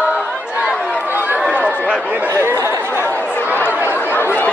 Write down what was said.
Heavy, innit?